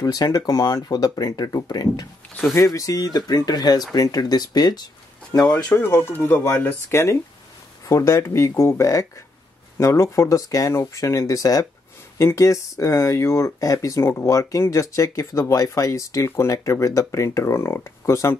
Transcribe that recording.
Will send a command for the printer to print. So here we see the printer has printed this page. Now I'll show you how to do the wireless scanning. For that we go back. Now look for the scan option in this app. In case your app is not working, just check if the Wi-Fi is still connected with the printer or not, because sometimes